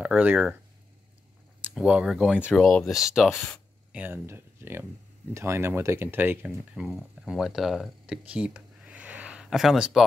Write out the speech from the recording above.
Earlier, while we were going through all of this stuff and telling them what they can take and what to keep, I found this box.